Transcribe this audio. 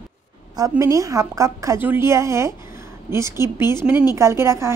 अब मैंने half cup खजूर लिया है, जिसकी बीज मैंने निकाल के रखा।